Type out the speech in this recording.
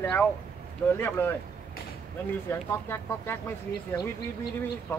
แล้วเดินเรียบเลย ไม่มีเสียงก๊อกแก๊กก๊อกแก๊กไม่มีเสียงวีดวีดวีดวีดของ